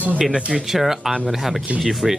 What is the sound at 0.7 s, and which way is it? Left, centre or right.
Speech, centre.